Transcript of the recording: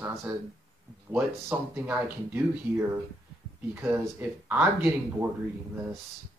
And I said, what's something I can do here? Because if I'm getting bored reading this,